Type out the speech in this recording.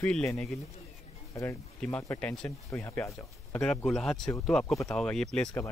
Feel लेने के लिए। अगर दिमाग पर टेंशन तो यहाँ पे आ जाओ। अगर आप गोलाघाट से हो तो आपको पता होगा ये प्लेस का बारे।